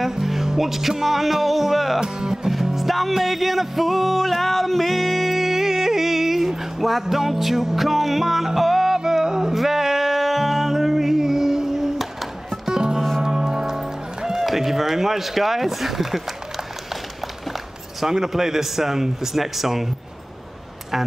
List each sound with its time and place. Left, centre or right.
0.1 s music: centre
2.0 s speech: right
2.5 s music: centre
12.6 s music: centre
14.4 s speech: centre
18.1 s music: centre